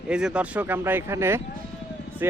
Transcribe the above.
এই যে দর্শক, আমরা এখানে।